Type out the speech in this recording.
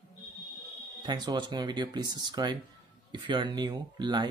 Thanks for watching my video. Please subscribe if you are new, like.